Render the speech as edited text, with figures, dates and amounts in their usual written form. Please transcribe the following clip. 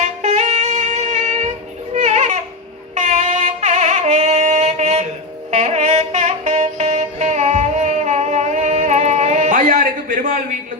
தாயாருக்கு பெருமாள் வீட்டில.